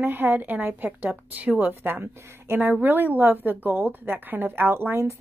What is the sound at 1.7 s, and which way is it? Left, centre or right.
A woman's voice, right.